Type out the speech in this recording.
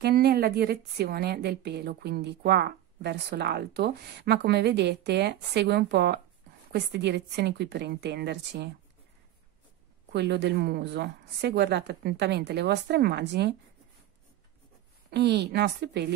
Che nella direzione del pelo, quindi qua verso l'alto, ma come vedete segue un po' queste direzioni qui per intenderci, quello del muso. Se guardate attentamente le vostre immagini, i nostri peli.